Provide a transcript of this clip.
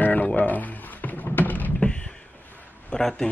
In a while. But I think.